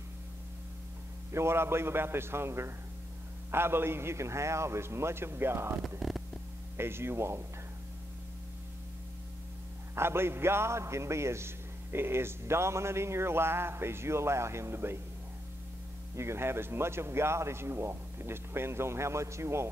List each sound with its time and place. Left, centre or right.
1.3 s a man's voice: right
5.9 s speech: centre
6.8 s a man's voice: right
9.9 s a man's voice: right
16.2 s a man's voice: right